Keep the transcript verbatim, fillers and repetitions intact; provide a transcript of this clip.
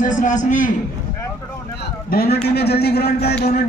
रासमी, दोनों टीमें जल्दी ग्राउंड पे आए दोनों।